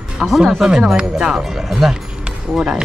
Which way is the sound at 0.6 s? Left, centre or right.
Centre.